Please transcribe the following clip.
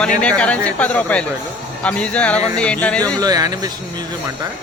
మన Indian currency 10 రూపాయలు. ఆ మ్యూజియం ఎలా ఉంది ఏంటనేది? మ్యూజియంలో యానిమేషన్ మ్యూజియం అంట.